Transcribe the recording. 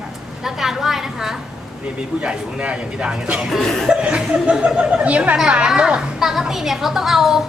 และการไหว้นะคะ นี่มีผู้ใหญ่อยู่ข้างหน้าอย่างที่ดาเงี้ยต้องเอามือ ยิ้มหวานๆลูก ปกติเนี่ยเขาต้องเอา